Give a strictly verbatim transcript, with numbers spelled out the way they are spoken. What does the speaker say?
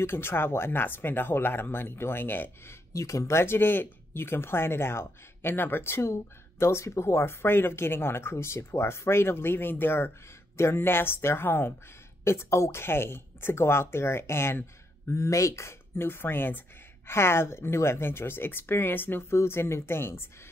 You can travel and not spend a whole lot of money doing it. You can budget it. You can plan it out. And number two, those people who are afraid of getting on a cruise ship, who are afraid of leaving their, their nest, their home, it's okay to go out there and make new friends, have new adventures, experience new foods and new things.